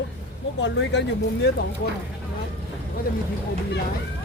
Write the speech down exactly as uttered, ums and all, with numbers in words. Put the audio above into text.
เมื่อก่อนลุยกันอยู่มุมนี้สองคนนะก็จะมีทีม โอ บี ไลฟ์